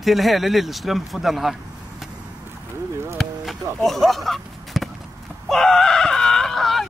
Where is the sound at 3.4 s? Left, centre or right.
Centre.